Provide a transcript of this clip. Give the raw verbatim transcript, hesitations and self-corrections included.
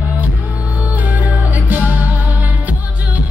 Paura e guardo giù.